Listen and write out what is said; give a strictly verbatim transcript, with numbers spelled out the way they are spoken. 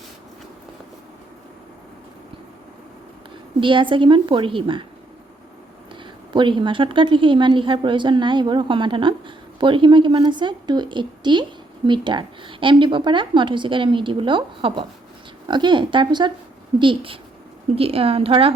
দিয়া আছে কিমান? পৰিসীমা। পৰিসীমা শ্বৰ্টকাট লিখি ইমান লিখাৰ প্ৰয়োজন নাই এইবোৰ সমাধানত। পৰিসীমা কিমান আছে? Two eighty metre. M দিব পাৰা, মধ্যসিকাৰে মি দিবলৈও হ'ব। অ'কে, তাৰপিছত দিশ ধৰা।